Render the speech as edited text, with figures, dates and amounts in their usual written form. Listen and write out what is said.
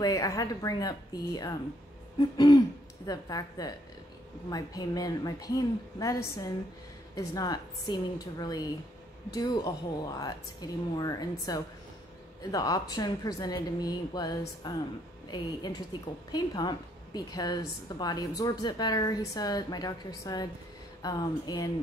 Anyway, I had to bring up the the fact that my pain medicine is not seeming to really do a whole lot anymore. And so the option presented to me was a intrathecal pain pump, because the body absorbs it better, he said, my doctor said, and